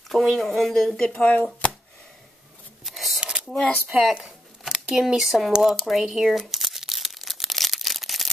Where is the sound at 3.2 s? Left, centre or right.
Right.